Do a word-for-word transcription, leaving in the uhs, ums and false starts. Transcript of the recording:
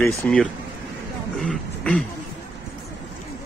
Весь мир.